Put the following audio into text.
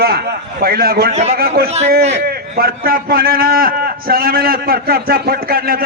पहिला गुण बघा कुस्ती. प्रताप पाण्यानं सलामीला प्रतापचा फट काढण्याचा.